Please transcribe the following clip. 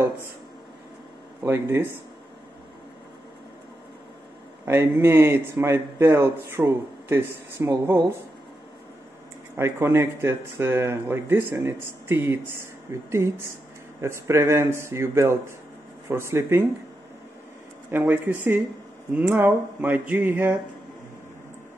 Like this. I made my belt through these small holes. I connected like this, and it's teeth with teeth. That prevents your belt for slipping. And like you see, now my G-head